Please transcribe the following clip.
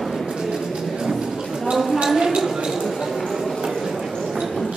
Lauflange.